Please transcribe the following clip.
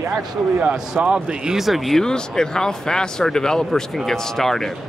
We actually solved the ease of use and how fast our developers can get started.